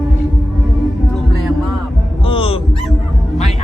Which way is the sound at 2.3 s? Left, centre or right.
Centre.